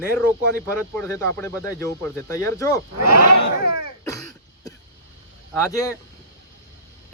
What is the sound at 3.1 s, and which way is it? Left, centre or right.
Speech, right.